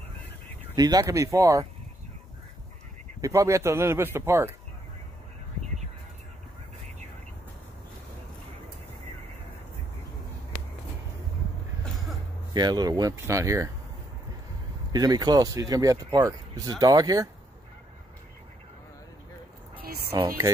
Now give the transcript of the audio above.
He's not going to be far. He's probably at the Linda Vista Park. Yeah, little wimp's not here. He's going to be close. He's going to be at the park. Is his dog here? Oh, okay.